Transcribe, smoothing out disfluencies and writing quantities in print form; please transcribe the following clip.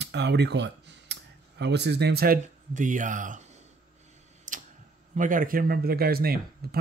What do you call it? What's his name's head? The oh my God, I can't remember the guy's name. The